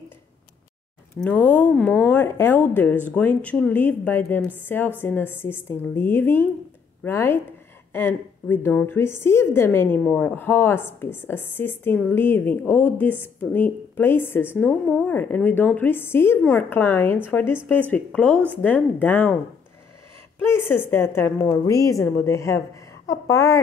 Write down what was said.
No more elders going to live by themselves in assisted living, right? And we don't receive them anymore. Hospice, assisted living, all these places, no more. And we don't receive more clients for this place. We close them down. Places that are more reasonable, they have